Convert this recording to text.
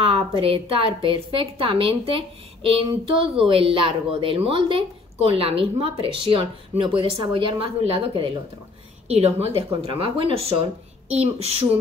Apretar perfectamente en todo el largo del molde con la misma presión. No puedes abollar más de un lado que del otro. Y los moldes contra más buenos son y su